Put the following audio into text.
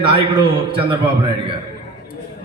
నాయకుడు చంద్రబాబు నాయుడు గారు.